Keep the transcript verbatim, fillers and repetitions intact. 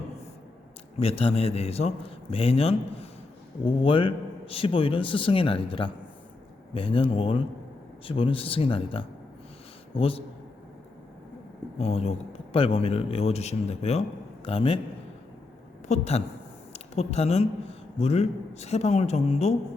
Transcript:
메탄에 대해서 매년 오월 십오일은 스승의 날이더라. 매년 오월 십오일은 스승의 날이다. 요거, 어, 요 폭발 범위를 외워주시면 되고요. 그 다음에 포탄. 포탄은 물을 세 방울 정도.